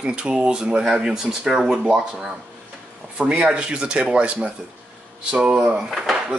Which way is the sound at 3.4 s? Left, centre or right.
Centre.